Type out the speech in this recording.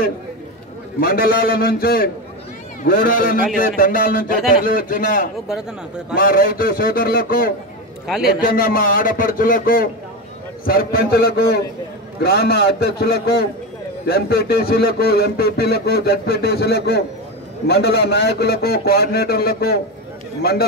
మండలాల నుంచి, గూడాల నుంచి, తండాల నుంచి తరలి వచ్చిన మా రైతు సోదరులకు, ముఖ్యంగా మా ఆడపడుచులకు, సర్పంచులకు, గ్రామ అధ్యక్షులకు, ఎంపీటీసీలకు, ఎంపీపీలకు, జడ్పీటీసీలకు, మండల నాయకులకు, కోఆర్డినేటర్లకు, మండల.